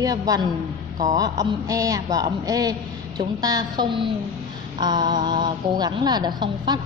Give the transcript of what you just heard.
Vần có âm e và âm e, chúng ta không cố gắng là để không phát.